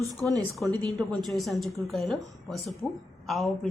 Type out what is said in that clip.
చూసుకొని వేసుకోండి. దీంట్లో కొంచెం వేసాను చిక్కుడుకాయలు, పసుపు, ఆవు పిండి.